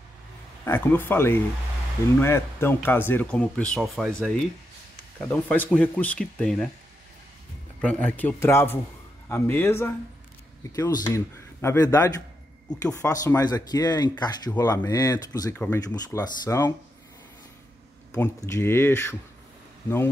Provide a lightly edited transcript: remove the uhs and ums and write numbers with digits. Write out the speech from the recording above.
Como eu falei, ele não é tão caseiro como o pessoal faz aí. Cada um faz com o recurso que tem, né? Aqui eu travo a mesa e aqui eu usino. Na verdade, o que eu faço mais aqui é encaixe de rolamento para os equipamentos de musculação, ponto de eixo. Não.